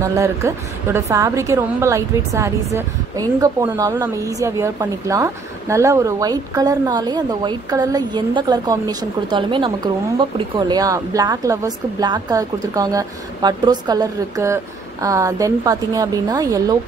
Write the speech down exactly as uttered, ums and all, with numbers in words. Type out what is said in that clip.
நல்லா இருக்குது. இதோட ஃபேப்ரிக்கே ரொம்ப light weight sarees. எங்கே போகணுன்னாலும் நம்ம ஈஸியாக வியர் பண்ணிக்கலாம். நல்லா ஒரு ஒயிட் கலர்னாலே அந்த ஒயிட் கலரில் எந்த கலர் காம்பினேஷன் கொடுத்தாலுமே நமக்கு ரொம்ப பிடிக்கும் இல்லையா? பிளாக் லவர்ஸ்க்கு பிளாக் கலர் கொடுத்துருக்காங்க. பட்ரோஸ் கலர் இருக்குது. தென் பார்த்தீங்க அப்படின்னா எல்லோ.